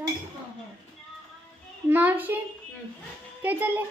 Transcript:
मावशी, काय चाललंय?